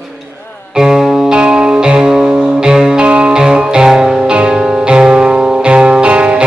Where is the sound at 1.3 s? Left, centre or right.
Right.